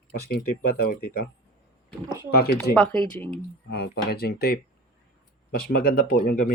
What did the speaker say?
Masking tape ba tawag dito? Packaging. Packaging. Packaging tape. Mas maganda po yung gamitin.